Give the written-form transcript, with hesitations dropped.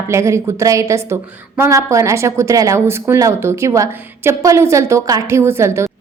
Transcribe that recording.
आपल्या घरी कुत्रा येत असतो, मग आपण अशा कुत्र्याला हुसकून लावतो किंवा चप्पल उचलतो, काठी उचलतो.